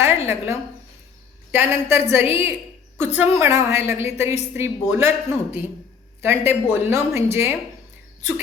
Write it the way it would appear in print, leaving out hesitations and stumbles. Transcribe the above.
लागलं. त्यानंतर जरी कुचंबणा व्हायला लागली तरी स्त्री बोलत नव्हती, कारण ते बोलणं म्हणजे.